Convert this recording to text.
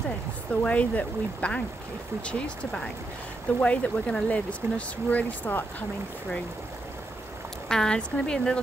The way that we bank, if we choose to bank, the way that we're going to live is going to really start coming through. And it's going to be a little